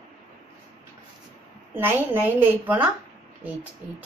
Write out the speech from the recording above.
9, 9ல 8 போனால் 8, 8.